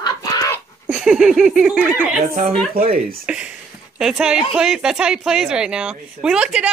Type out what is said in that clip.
That's how he plays. That's how he plays. That's how he plays right now. We looked it up.